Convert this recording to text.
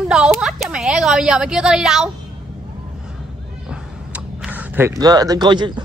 Đồ hết cho mẹ rồi, giờ mày kêu tao đi đâu? Thiệt coi chứ.